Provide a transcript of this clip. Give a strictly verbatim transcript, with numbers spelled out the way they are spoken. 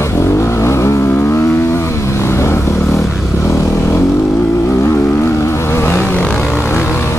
(no speech)